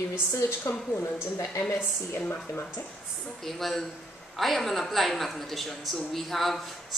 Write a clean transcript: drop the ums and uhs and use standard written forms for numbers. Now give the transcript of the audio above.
Research component in the MSc in Mathematics? Okay, well, I am an applied mathematician, so we have